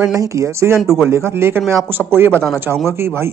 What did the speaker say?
नहीं की है सीजन 2 को लेकर, लेकिन मैं आपको सबको ये बताना चाहूंगा कि भाई।